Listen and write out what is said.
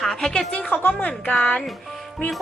Packaging เขาก็เหมือนกัน มี